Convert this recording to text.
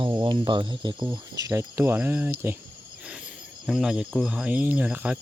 Ua npawm thiab ces kuj tsis dai tuaj na ces hnub no ces kuj ho ib nyuag rov qab.